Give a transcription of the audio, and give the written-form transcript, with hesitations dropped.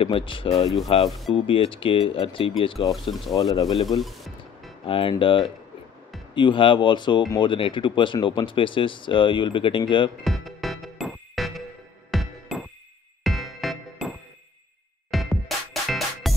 Much you have 2 BHK and 3 BHK options, all are available, and you have also more than 82% open spaces you will be getting here.